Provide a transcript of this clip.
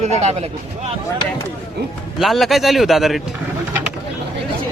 लालला काय चालू होता दादा रेट?